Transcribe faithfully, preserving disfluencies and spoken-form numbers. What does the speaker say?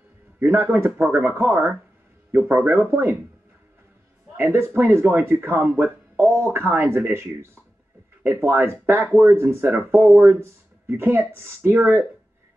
You're not going to program a car, you'll program a plane. And this plane is going to come with all kinds of issues. It flies backwards instead of forwards. You can't steer it.